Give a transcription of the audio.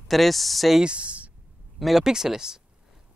3.6 megapíxeles.